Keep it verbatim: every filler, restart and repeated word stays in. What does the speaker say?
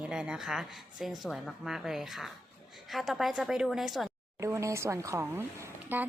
นี้เลยนะคะ ซึ่งสวยมากๆเลยค่ะ ค่ะต่อไปจะไปดูในส่วนดูในส่วนของด้าน